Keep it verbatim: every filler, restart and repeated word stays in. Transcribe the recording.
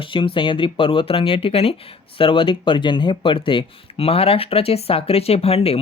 पश्चिम सह्याद्री पर्वतरांग या ठिकाणी सर्वाधिक पर्जन्य हे पडते. महाराष्ट्राचे साखरेचे भांडे.